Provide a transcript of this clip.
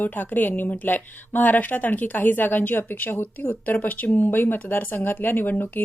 ठाकरे यांनी म्हटलंय. महाराष्ट्रात आणखी काही जागांची अपेक्षा होती. उत्तर पश्चिम मुंबई मतदारसंघातल्या निवडणुकीत.